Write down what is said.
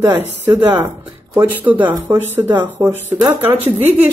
Сюда, хочешь туда, хочешь сюда, хочешь сюда. Короче, двигаешь.